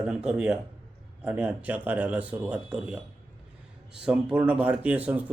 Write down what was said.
करूया आणि आजच्या कार्याला सुरुवात करूया. संपूर्ण भारतीय संस्कृती.